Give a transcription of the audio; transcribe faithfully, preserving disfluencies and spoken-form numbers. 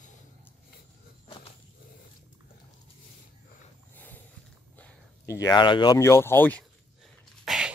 Bây giờ là gom vô thôi.